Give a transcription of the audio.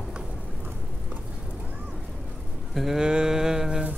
へえ。